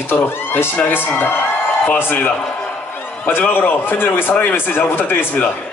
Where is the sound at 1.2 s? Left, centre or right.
Left.